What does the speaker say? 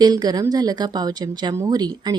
तेल गरम झालं का पाव चमचा मोहरी आणि